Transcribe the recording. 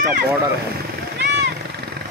का बॉर्डर है।